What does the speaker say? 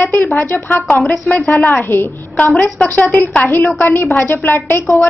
जिल्ह्यातील भाजप हा काँग्रेसमय झाला आहे. काँग्रेस पक्षातील काही लोकांनी भाजपला टेक ओव्हर.